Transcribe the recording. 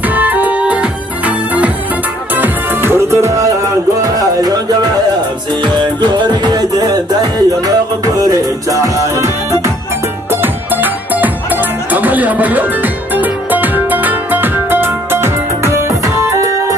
Hambalyo, hambalyo.